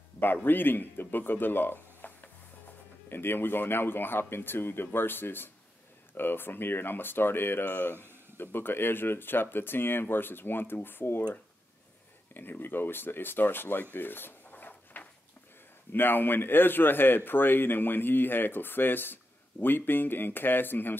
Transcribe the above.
By reading the book of the law. And then we're gonna hop into the verses from here. And I'm gonna start at the book of Ezra, chapter 10, verses 1 through 4. And here we go. It starts like this. Now, when Ezra had prayed and when he had confessed, weeping and casting himself